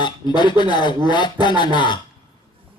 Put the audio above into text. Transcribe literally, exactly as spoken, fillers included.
Mbari konyara gwatanana.